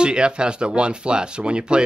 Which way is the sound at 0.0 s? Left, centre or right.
Right.